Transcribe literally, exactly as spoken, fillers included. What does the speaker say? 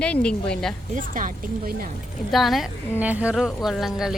Ending പോയിന്റാ? ഇത് starting point ആണ്. ഇതാണ് നെഹ്റു വള്ളംകളി.